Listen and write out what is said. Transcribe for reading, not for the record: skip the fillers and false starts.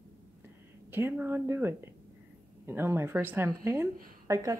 Can Ron do it? You know, my first time playing, I got